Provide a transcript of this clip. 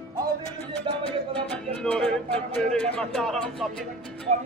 Алдыйбыз, дамы и господа.